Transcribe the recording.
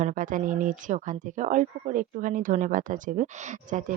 ধনেপাতা নিয়ে নিয়েছি ওখান থেকে, অল্প করে একটুখানি ধনেপাতা দেবে যাতে।